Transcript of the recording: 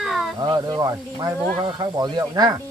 Được rồi, mai bố khác bỏ rượu nhá.